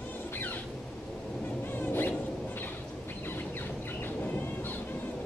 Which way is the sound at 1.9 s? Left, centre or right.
Left.